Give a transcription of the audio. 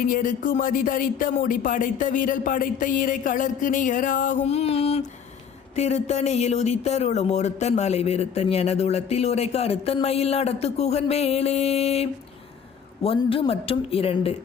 எருக்கு மதி தரித்த முடி படைத்த விரல் படைத்த இறை கழற்கு நிகராகும். திருத்தணியில் உதித்தருளும் ஒருத்தன் மலை விருத்தன் எனதுளத்தில் உரை கருத்தன் மயில் நடத்து குகன் வேலே. 1 மற்றும் 2.